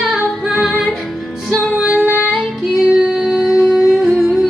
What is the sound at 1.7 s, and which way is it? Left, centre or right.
Music, right.